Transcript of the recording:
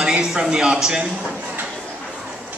Money from the auction.